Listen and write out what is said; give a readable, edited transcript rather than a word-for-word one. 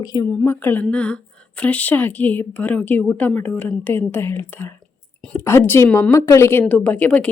ಮೊಮ್ಮಕ್ಕಳನ್ನು fresh ಆಗಿ ಬರೋಗಿ ಊಟ ಮಾಡುವರಂತೆ ಅಂತ ಹೇಳ್ತಾರೆ. ಅಜ್ಜಿ ಮೊಮ್ಮಕ್ಕಳಿಗೆಂದು ಬಗೆ ಬಗೆಯ.